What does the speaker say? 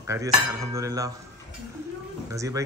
खैरियत से अल्हम्दुलिल्लाह। नज़ीर भाई।